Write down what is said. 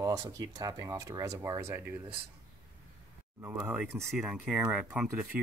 I'll also keep topping off the reservoir as I do this. I don't know how you can see it on camera. I pumped it a few